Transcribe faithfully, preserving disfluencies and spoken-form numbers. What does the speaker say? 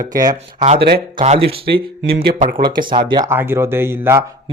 ಆದರೆ ಕಾಲ್ ಹಿಸ್ಟ್ರಿ ನಿಮಗೆ ಪಡ್ಕೊಳ್ಳೋಕ್ಕೆ ಸಾಧ್ಯ ಆಗಿರೋದೇ ಇಲ್ಲ.